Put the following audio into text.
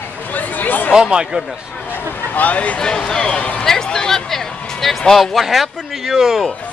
Oh my goodness. I don't know. They're still up there. They're still Oh, what happened to you?